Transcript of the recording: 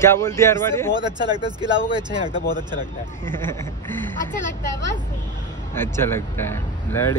क्या बोलती है हर बार? बहुत अच्छा लगता है, उसके अलावा कोई अच्छा नहीं लगता, बहुत अच्छा लगता है। अच्छा लगता है बस। अच्छा लगता है। लड़।